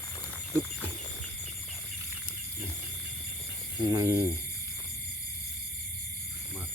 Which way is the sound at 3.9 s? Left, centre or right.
Centre.